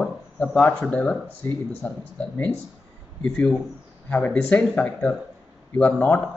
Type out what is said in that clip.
The part should ever see in the service. That means if you have a design factor, you are not